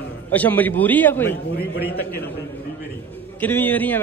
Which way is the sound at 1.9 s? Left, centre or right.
Left.